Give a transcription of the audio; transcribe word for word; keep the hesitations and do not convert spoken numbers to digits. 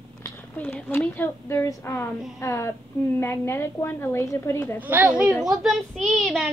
Wait, let me tell. There's um a magnetic one, a laser putty. That's what Let me let them see, man.